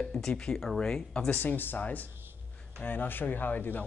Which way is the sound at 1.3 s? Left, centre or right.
Left.